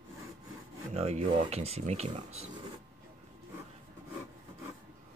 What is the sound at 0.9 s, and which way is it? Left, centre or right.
Speech, right.